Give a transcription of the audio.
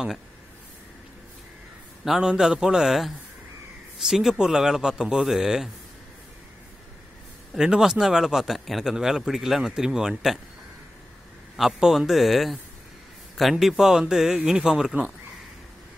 நான் வந்து அது போல் சிங்கப்பூரில் வேலை பார்த்தம்போது 2 மாதம் தான் வேலை பார்த்தேன். எனக்கு அந்த வேலை பிடிக்கல, நான் திரும்பி வந்துட்டேன். அப்போ வந்து கண்டிப்பாக வந்து யூனிஃபார்ம் இருக்கணும்.